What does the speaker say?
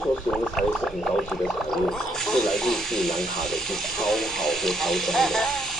所使用的茶叶是很高级的茶叶，是来自斯里兰卡的，是超好或超赞的。